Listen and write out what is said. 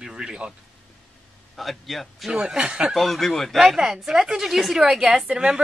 Be really hot. Yeah, sure. Probably would. Right then, so let's introduce you to our guests. And remember,